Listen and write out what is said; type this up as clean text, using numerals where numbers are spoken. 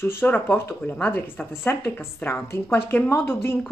Sul suo rapporto con la madre, che è stata sempre castrante, in qualche modo vincono.